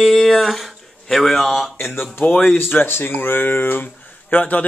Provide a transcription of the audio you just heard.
Here we are in the boys' dressing room. You right, Doddy?